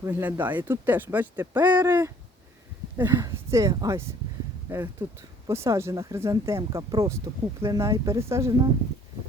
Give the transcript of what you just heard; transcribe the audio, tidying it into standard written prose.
Виглядає. Тут теж, бачите, це ось тут посаджена хризантемка, просто куплена і пересаджена.